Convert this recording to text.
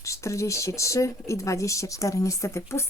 43 i 24. Niestety puste.